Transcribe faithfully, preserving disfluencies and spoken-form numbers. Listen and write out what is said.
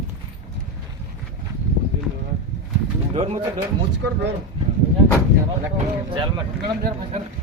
Door ಮುಚ್ಚ, door. ಮುಚ್ಕೊರ್ door. ಚಾಲು ಮಾಡಿ.